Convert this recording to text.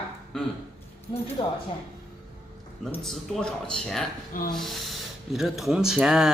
嗯。能值多少钱？能值多少钱？嗯。你这铜钱。